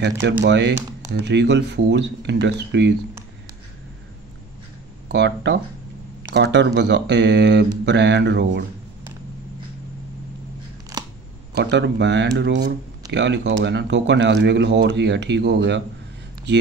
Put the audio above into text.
Manufacture by Regal Foods Industries, Carter brand road, Cutter band road, क्या लिखा हुआ है ना, ठोकर न्याज बेग लाहौर की है, ठीक हो गया। ये।